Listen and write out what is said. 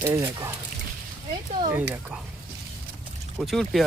এই দেখো, এই দেখো প্রচুর পেয়ারা।